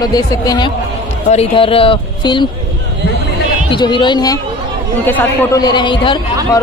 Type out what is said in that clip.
लोग देख सकते हैं। और इधर फिल्म की जो हीरोइन है उनके साथ फोटो ले रहे हैं इधर। और।